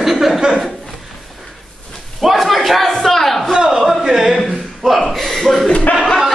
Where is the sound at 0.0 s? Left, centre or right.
Centre.